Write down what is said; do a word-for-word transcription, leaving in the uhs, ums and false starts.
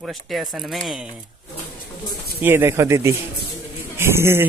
Station में। ये देखो दीदी।